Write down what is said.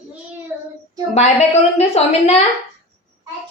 Bye bye करून दे स्वामींना.